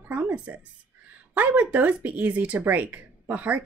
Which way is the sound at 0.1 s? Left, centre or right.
Right.